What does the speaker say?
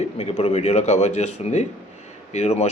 మీకు ఇప్పుడు వీడియోలో కవర్ చేస్తుంది. ఇది కూడా.